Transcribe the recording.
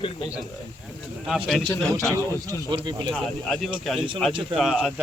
Pension అది okay. అది.